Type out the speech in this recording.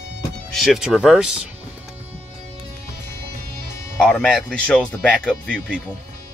Shift to reverse. Automatically shows the backup view, people.